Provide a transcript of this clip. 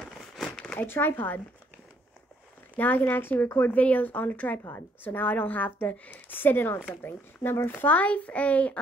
A tripod. Now I can actually record videos on a tripod. So now I don't have to sit it on something. Number 5, a